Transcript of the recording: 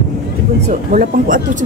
Si Bunso, wala pang kuato.